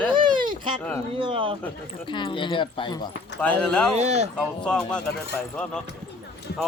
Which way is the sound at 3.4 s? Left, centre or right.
Centre.